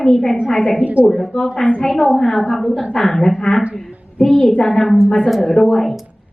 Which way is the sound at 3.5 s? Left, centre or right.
Left.